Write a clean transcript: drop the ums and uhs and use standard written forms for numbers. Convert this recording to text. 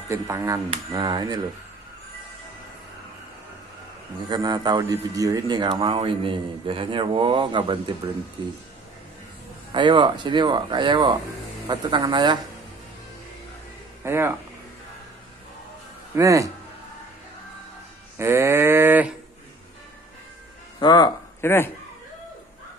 Tangan. Nah, ini loh. Ini karena tahu di video ini nggak mau ini. Biasanya wo nggak berhenti-berhenti. Ayo wo, sini wo, kayak wo. Bantu tangan ayah. Ayo. Nih. Wo, sini.